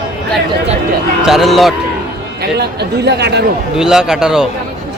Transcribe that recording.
চারের লট। 2 লাখ 18। 2 লাখ 18।